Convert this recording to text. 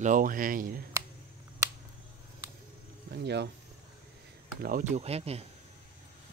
Lô 2 gì đó. Bắn vô. Lỗ chưa khoét nha.